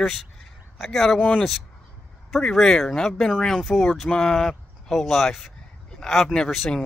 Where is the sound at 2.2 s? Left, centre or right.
Centre.